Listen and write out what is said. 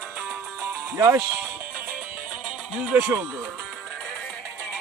Yaş 105 oldu.